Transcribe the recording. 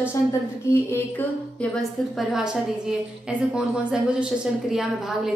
श्वसन तंत्र की एक व्यवस्थित परिभाषा दीजिए। ऐसे कौन कौन से अंग जो श्वसन क्रिया में भाग लेते?